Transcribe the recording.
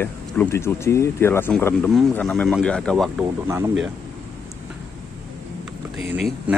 Belum dicuci, dia langsung rendam karena memang nggak ada waktu untuk nanam ya. Seperti ini. Nah,